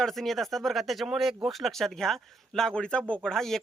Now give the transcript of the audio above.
अडचणी येत असतात बरं का. त्याच्यामुळे एक गोष्ट लक्षात घ्या, लागवडीचा बोकड हा एक.